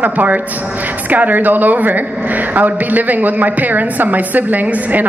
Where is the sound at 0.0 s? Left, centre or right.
Right.